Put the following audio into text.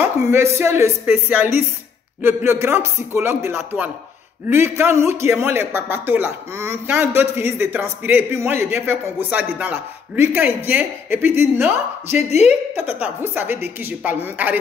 Donc, monsieur le spécialiste, le grand psychologue de la toile, lui, quand nous qui aimons les papatos là, quand d'autres finissent de transpirer, et puis moi, je viens faire Congo ça dedans là. Lui, quand il vient, et puis il dit non, j'ai dit, ta, ta, ta, vous savez de qui je parle. Arrêtez.